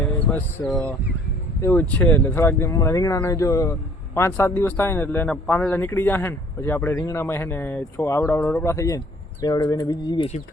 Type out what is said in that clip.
બસ એવું જ છે. એટલે થોડાક દિવસ હમણાં રીંગણાને જો 5-7 દિવસ થાય ને એટલે એના પાંદડા નીકળી જાય ને, પછી આપણે રીંગણામાં છે ને આવડા આવડા રોપડા થઈ જાય ને, એ આપણે એને બીજી જગ્યાએ શિફ્ટ.